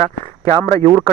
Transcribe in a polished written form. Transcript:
Camera ಇವ್ರ.